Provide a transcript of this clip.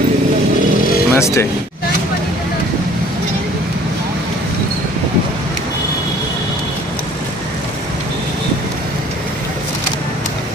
नमस्ते।